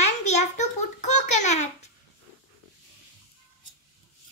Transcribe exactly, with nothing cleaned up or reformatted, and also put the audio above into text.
And we have to put coconut.